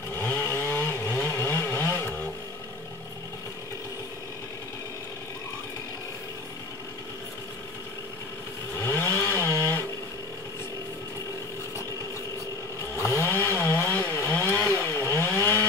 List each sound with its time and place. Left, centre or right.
0.2 s chainsaw: left
8.7 s chainsaw: left
12.9 s chainsaw: left